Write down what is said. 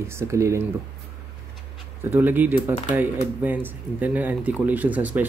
sekeliling tu. Satu lagi, dia pakai advanced internal anti-collision suspension.